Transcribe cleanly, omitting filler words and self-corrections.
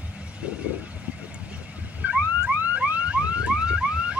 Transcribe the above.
(no speech)